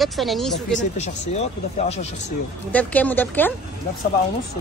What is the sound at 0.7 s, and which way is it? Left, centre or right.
Speech, left.